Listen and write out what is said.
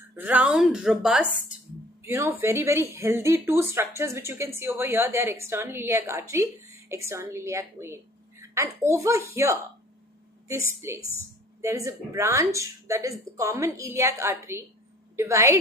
Round, robust, you know, very, very healthy two structures which you can see over here. They are external iliac artery, external iliac vein. And over here, this place, there is a branch that is the common iliac artery, divides.